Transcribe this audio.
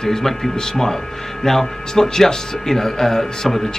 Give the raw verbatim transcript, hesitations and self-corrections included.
Do is make people smile. Now, it's not just, you know, uh, some of the